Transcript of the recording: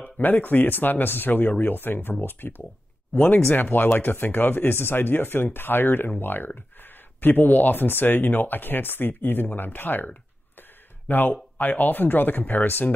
Medically, it's not necessarily a real thing for most people. One example I like to think of is this idea of feeling tired and wired. People will often say, you know, I can't sleep even when I'm tired. Now, I often draw the comparison